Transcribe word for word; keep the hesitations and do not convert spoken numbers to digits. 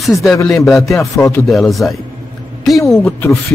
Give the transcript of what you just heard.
Vocês devem lembrar, tem a foto delas aí. Tem um outro filme.